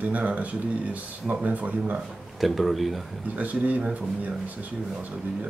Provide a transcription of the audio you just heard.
Actually is not meant for him lah. Temporarily lah. Yeah. It's actually meant for me lah. It's actually when I was a baby.